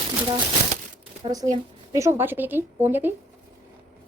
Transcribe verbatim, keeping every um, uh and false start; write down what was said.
для рослин. Прийшов, бачите, який пом'ятий.